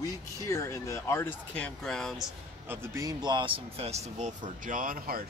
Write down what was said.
Week here in the artist campgrounds of the Beanblossom Festival for John Hart.